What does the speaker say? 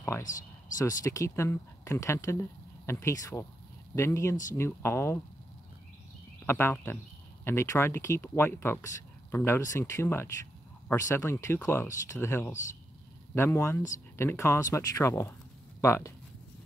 So as to keep them contented and peaceful. The Indians knew all about them, and they tried to keep white folks from noticing too much or settling too close to the hills. Them ones didn't cause much trouble, but.